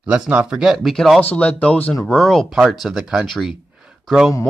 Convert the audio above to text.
Let's not forget, we could also let those in rural parts of the country grow more.